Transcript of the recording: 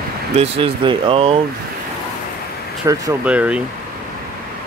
This is the old Churchillberry.